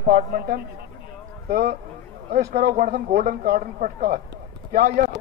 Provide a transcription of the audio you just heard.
ڈپارٹمنٹن۔ تہٕ أسۍ کرو گۄڈٕنیتھ گولڈن کارڈن پٮ۪ٹھ کتھ۔ کیٛاہ یتھ۔